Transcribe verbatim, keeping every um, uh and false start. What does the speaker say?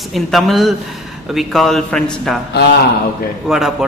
In Tamil, we call friends da. Ah, okay. Vada.